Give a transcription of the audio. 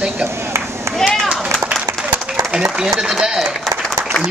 Think of them. Yeah. And at the end of the day, when